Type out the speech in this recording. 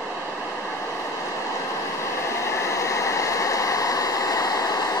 (no speech)